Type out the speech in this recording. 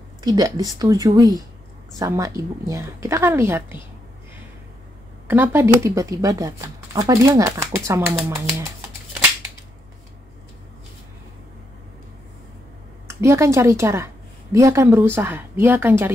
Tidak disetujui sama ibunya. Kita akan lihat nih. Kenapa dia tiba-tiba datang? Apa dia nggak takut sama mamanya? Dia akan cari cara. Dia akan berusaha. Dia akan cari.